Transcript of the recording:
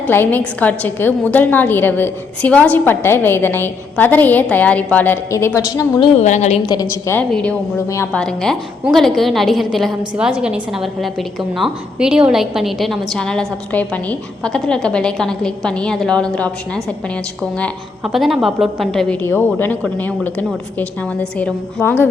Climax காட்சிக்கு முதல் நாள் இரவு சிவாஜி பட்ட வேதனை, பதறிய தயாரிப்பாளர். இதை பற்றின முழு விவரங்களையும் தெரிஞ்சுக்க வீடியோ முழுமையாக பாருங்கள். உங்களுக்கு நடிகர் திலகம் சிவாஜி கணேசன் அவர்களை பிடிக்கும்னா வீடியோ லைக் பண்ணிவிட்டு நம்ம சேனலை சப்ஸ்கிரைப் பண்ணி பக்கத்தில் இருக்க பெல் ஐக்கானை கிளிக் பண்ணி அதில் ஆளுங்கிற ஆப்ஷனை செட் பண்ணி வச்சுக்கோங்க. அப்போ தான் நம்ம அப்லோட் பண்ணுற வீடியோ உடனுக்குடனே உங்களுக்கு நோட்டிஃபிகேஷனாக வந்து சேரும். வாங்க.